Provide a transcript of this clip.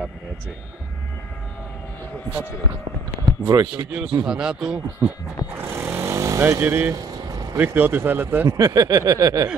Έτσι. Βροχή. Και ο γύρος του θανάτου. Ναι, κύριοι, ρίχτε ό,τι θέλετε.